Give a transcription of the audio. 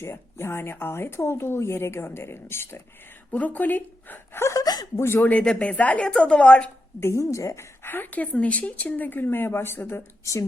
Yani ait olduğu yere gönderilmişti. Brokoli, "Bu jölede bezelye tadı var" deyince herkes neşe içinde gülmeye başladı. Şimdi